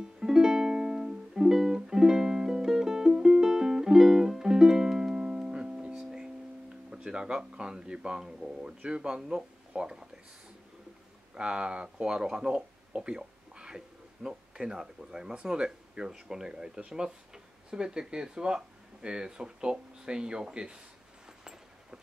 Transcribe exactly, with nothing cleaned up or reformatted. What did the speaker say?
うん、いいですね。こちらが管理番号じゅうばんのコアロハです。あー、コアロハのオピオ、はい、のテナーでございますので、よろしくお願いいたします。すべてケースは、えー、ソフト専用ケース。こち